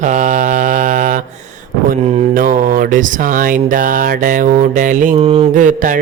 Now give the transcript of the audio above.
உன்னோடு சாய்ந்தாட உடலிங்கு.